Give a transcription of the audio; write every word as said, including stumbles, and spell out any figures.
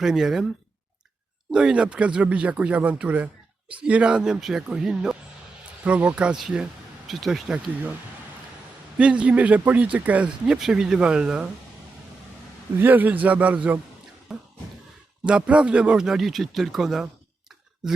Premierem. No i na przykład zrobić jakąś awanturę z Iranem, czy jakąś inną prowokację, czy coś takiego. Więc widzimy, że polityka jest nieprzewidywalna. Wierzyć za bardzo. Naprawdę można liczyć tylko na